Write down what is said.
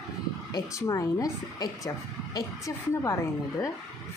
H minus HF. HF എന്ന് പറയുന്നത്.